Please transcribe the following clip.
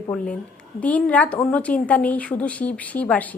পড়লেন। দিন রাত অন্য চিন্তা নেই, শুধু শিব শিব আর শিব।